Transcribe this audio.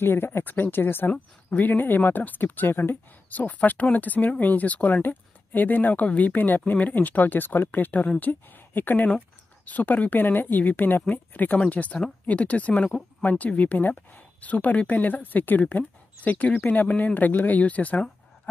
క్లియర్గా ఎక్స్ప్లెయిన్ చేసేస్తాను. వీడియోని ఏమాత్రం స్కిప్ చేయకండి. So first one వచ్చేసి మీరు ఏం చేసుకోవాలంటే ఏదైనా ఒక VPN యాప్ని మీరు ఇన్స్టాల్ చేసుకోవాలి ప్లే స్టోర్ నుంచి. ఇక్కడ నేను సూపర్ VPN అనే ఈ VPN యాప్ని రికమెండ్ చేస్తాను. ఇది వచ్చేసి మనకు మంచి VPN app. Super VPN లేదా secure VPN. Secure VPN యాప్ని నేను రెగ్యులర్గా యూజ్ చేస్తాను.